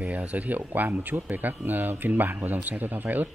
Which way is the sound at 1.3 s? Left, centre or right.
Right.